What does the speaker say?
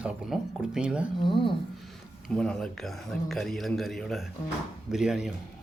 சாப்பிட்ணும். கொடுப்பீங்களா? ரொம்ப நல்லா இருக்கா அந்த கறி, இளங்கறியோட பிரியாணியும்.